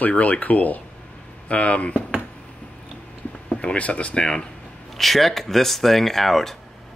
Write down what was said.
Really, really cool. Here, let me set this down. Check this thing out.